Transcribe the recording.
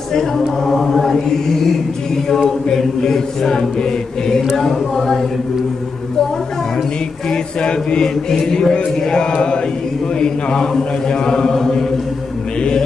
हमारी जियो पिंड सब तेरा वाहेगुरु। नानक सब तेरी वडियाई कोई नाम न जाने।